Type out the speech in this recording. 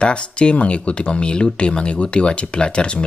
C. Mengikuti pemilu, D. Mengikuti wajib belajar.